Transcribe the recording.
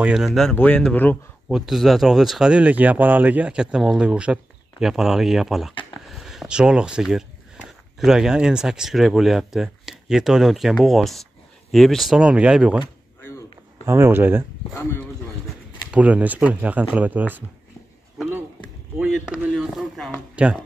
Yelindan bu endi 1.30 atrofida chiqadi, lekin yapaloqligi katta mollarga o'xshab yapaloqligi yapaloq. Chiroyli sigir. Kuragi endi 8 kurak bo'lyapti. 7 oydan o'tgan bo'g'oz. Yeb ichish sog'lomligi ayb yo'q, a? Hamma yo'q joyida. Hamma yo'q joyida. Puli nechi pul? Yaqin qilib aytaverasizmi? Puli 17 million so'm kam. Kam.